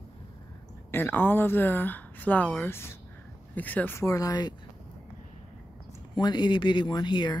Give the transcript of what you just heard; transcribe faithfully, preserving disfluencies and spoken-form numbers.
And all of the flowers, except for like one itty bitty one here.